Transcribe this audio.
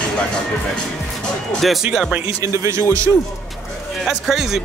Like I'll get back to you. Damn, so you got to bring each individual shoe. That's crazy.